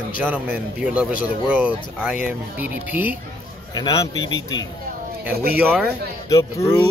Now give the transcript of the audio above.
And gentlemen, beer lovers of the world, I am BBP. And I'm BBD. And we are the Brew.